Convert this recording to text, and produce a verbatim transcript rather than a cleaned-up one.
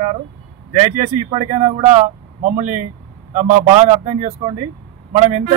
దయచేసి ఇప్పటికైనా కూడా మమ్మల్ని మా బాధ అర్థం చేసుకోండి. మనం ఎంత.